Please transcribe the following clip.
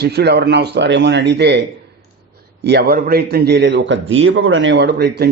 శిష్యులు ఎవరన్నా వస్తారేమో అని అడిగితే ఎవరు ప్రయత్నం చేయలేదు. ఒక దీపకుడు అనేవాడు ప్రయత్నం.